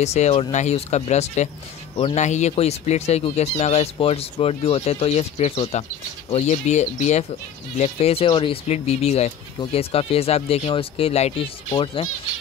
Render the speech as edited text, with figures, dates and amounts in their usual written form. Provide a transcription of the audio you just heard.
है और ना ही उसका ब्रस्ट है और ना ही ये कोई स्प्लिट्स है, क्योंकि इसमें अगर स्पॉट भी होते तो ये स्प्लिट्स होता। और ये BF black face है और स्प्लिट BB का है, क्योंकि इसका फेस आप देखें और इसके लाइट स्पॉट्स हैं।